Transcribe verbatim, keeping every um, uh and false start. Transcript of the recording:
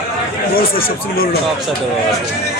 বড় সাইজ, সবচেয়ে বড়। সব সাথে বড়।